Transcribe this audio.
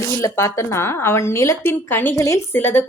வரியில பார்த்தோம்னா அவன் நிலத்தின் கனிகளில் சிலதை.